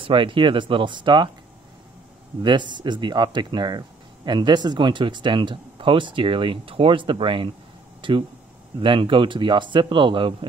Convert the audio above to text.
Right here, this little stalk, this is the optic nerve. And this is going to extend posteriorly towards the brain to then go to the occipital lobe.